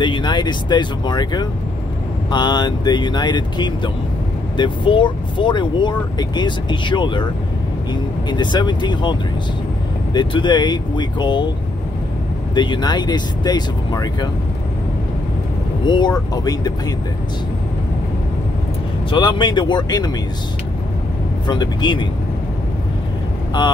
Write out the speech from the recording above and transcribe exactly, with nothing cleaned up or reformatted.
The United States of America and the United Kingdom, they fought, fought a war against each other in, in the seventeen hundreds that today we call the United States of America War of Independence. So that means they were enemies from the beginning. Uh,